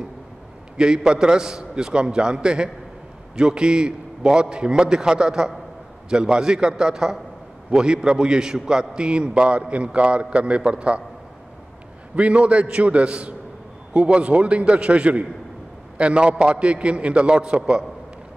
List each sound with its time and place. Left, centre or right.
0.7 s a man's voice: centre
12.2 s a man's voice: right